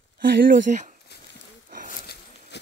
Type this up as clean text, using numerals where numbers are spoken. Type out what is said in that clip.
아, 일로 오세요.